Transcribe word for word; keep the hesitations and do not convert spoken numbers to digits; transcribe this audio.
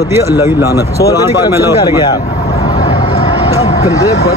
होती है अल्लाह की लानत। सौ रुपए की करप्शन कर गया। गंदे।